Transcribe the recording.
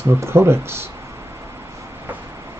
Or codex.